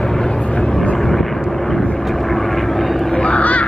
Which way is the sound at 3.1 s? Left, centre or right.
Left.